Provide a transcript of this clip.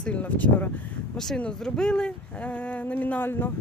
Сильно вчора. Машину зробили номінально.